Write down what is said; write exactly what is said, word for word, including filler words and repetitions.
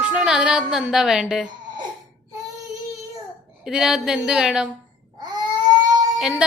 കൃഷ്ണന് അതിനകത്ത് നിന്ന് എന്താ വേണ്ടേ? ഇതിനകത്ത് എന്ത് വേണം? എന്താ?